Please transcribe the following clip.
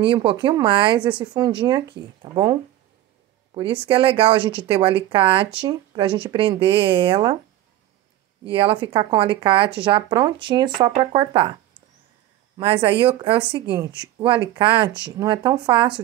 Um pouquinho mais esse fundinho aqui, tá bom? Por isso que é legal a gente ter o alicate, pra gente prender ela e ela ficar com o alicate já prontinho só pra cortar. Mas aí é o seguinte, o alicate não é tão fácil.